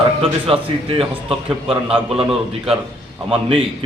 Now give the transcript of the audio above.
আরেকটা দেশের রাজনীতিতে হস্তক্ষেপ করার, নাক গলানোর অধিকার আমার নেই।